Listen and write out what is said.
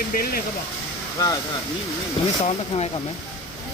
เป็นเบนซ์เลยเขาบอก ใช่ใช่นี่ อันนี้ซ้อนไปข้างในก่อนไหม?